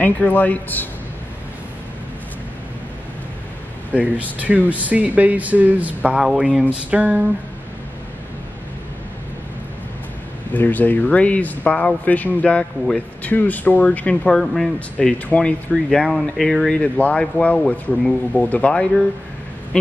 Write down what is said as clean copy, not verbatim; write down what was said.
Anchor lights. There's two seat bases, bow and stern. There's a raised bow fishing deck with two storage compartments, a 23-gallon aerated live well with removable divider,